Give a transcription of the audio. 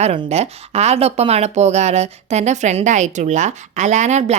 ആരുടെ ഒപ്പമാണ് പോകാറ്? തന്റെ ഫ്രണ്ടായിട്ടുള്ള അലാന.